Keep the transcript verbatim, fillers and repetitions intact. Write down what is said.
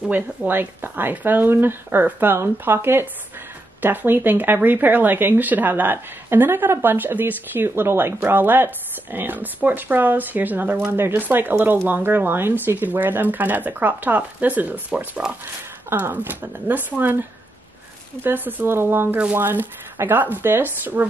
with like the iPhone or phone pockets. Definitely think every pair of leggings should have that. And then I got a bunch of these cute little like bralettes and sports bras. Here's another one. They're just like a little longer line, so you could wear them kind of as a crop top. This is a sports bra. Um, but then this one, this is a little longer one. I got this